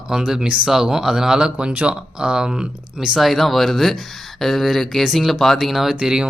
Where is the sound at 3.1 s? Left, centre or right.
Centre.